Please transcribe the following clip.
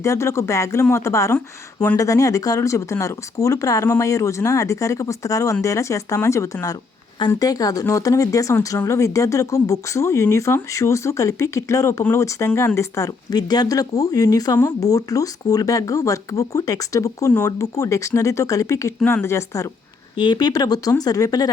విద్యార్థులకు బ్యాగుల మోత భారం ఉండదని అధికారులు చెబుతున్నారు. స్కూలు ప్రారంభమయ్యే రోజున అధికారిక పుస్తకాలు అందేలా చేస్తామని చెబుతున్నారు. అంతేకాదు, నూతన విద్యా సంవత్సరంలో విద్యార్థులకు books, uniform, shoes కలిపి కిట్ల రూపంలో ఉచితంగా అందిస్తారు. విద్యార్థులకు యూనిఫామ్, బూట్లు, school bag, work book, text book, note book, డిక్షనరీతో కలిపి కిట్ను అందజేస్తారు. ఏపీ ప్రభుత్వం సర్వేపల్లి.